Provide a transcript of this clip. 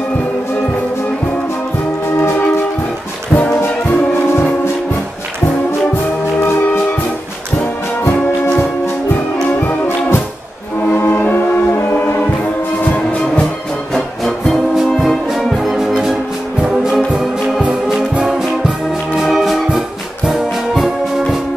(no speech)